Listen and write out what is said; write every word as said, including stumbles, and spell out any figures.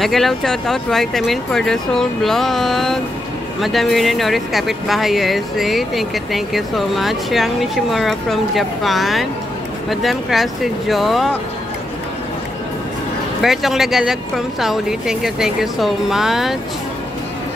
Mega love shout out Vitamin for the Soul Vlog. Madam Yuna Norris, Kapitbahay U S A. Thank you, thank you so much. Yang Nishimura from Japan. Madam Krusty Jo. Bertong Legalag from Saudi. Thank you, thank you so much.